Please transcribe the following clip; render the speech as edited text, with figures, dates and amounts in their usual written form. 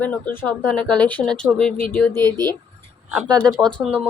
নতুন সব ধরনের কালেকশনের ছবি ভিডিও দিয়ে দিই আপনাদের পছন্দ।